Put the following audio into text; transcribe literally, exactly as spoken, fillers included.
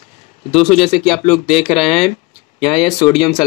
दोस्तों जैसे कि आप लोग देख रहे हैं यहाँ ये सोडियम।